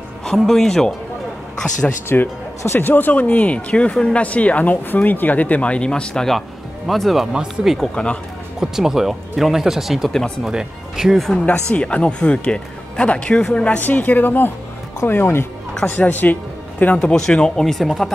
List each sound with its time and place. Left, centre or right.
0.4 s speech: centre
2.1 s speech: left; by 6.3 s centre
6.9 s speech: centre
7.9 s speech: centre
8.5 s speech: centre
11.1 s speech: centre
11.7 s speech: left
13.4 s speech: centre
13.7 s speech: left; by 18.1 s centre